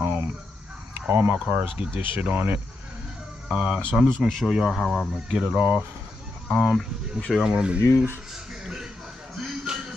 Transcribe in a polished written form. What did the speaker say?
All my cars get this shit on it. So I'm just gonna show y'all how I'm gonna get it off. Let me show y'all what I'm gonna use.